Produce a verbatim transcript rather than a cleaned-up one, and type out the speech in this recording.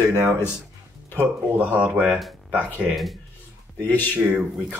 Do now is put all the hardware back in. The issue we